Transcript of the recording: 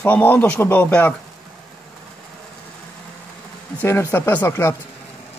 Fahren wir andersrum über den Berg. Mal sehen, ob es da besser klappt.